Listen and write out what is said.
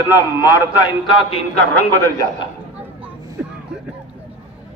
इतना मारता इनका कि इनका रंग बदल जाता।